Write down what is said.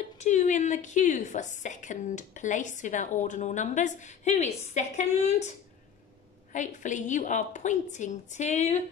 Two in the queue for second place with our ordinal numbers. Who is second? Hopefully you are pointing to.